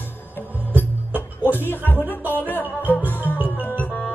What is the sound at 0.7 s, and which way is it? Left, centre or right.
Music, left.